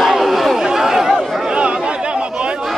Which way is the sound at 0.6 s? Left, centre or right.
Centre.